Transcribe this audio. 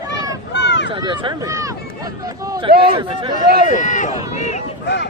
You trying to do a tournament? Trying to do a tournament.